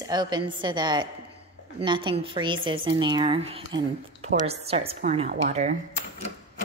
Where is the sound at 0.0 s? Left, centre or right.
Centre.